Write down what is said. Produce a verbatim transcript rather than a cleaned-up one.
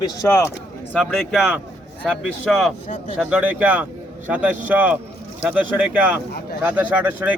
ছাব্বিশশো ছাব্বিশ ছাব্বিশশো সাত টাকা, সাতাশশো, সাতাশশো টাকা, সাতাশশো, আঠাশশো।